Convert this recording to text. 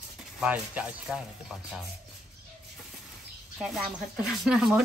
បាយចាក់ឆ្កែទៅបោះចោល កែដើមហិតក្លិនណាមក។